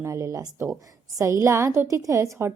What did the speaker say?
आलेला असतो. सईला तो तिथेच.